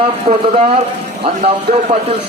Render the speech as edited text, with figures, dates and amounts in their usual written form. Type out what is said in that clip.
Potdar आणि नामदेव पाटील.